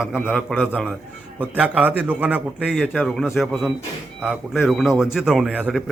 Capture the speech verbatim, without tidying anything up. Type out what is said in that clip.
बांधकाम झालं पडत जाणार आहे. पण त्या काळातील लोकांना कुठल्याही याच्या रुग्णसेवेपासून अ, कुठलाही रुग्ण वंचित राहू नये यासाठी.